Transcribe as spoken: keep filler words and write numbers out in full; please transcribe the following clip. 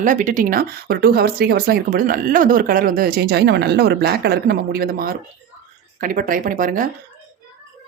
நல்லா விட்டுட்டிங்கன்னா ஒரு two hours three ஹவர்ஸ்லாம் இருக்கும்பொழுது நல்லா வந்து ஒரு கலர் வந்து சேஞ்ச் ஆகி நம்ம நல்ல ஒரு பிளாக் கலருக்கு நம்ம முடி வந்து மாறும். கண்டிப்பாக ட்ரை பண்ணி பாருங்கள்.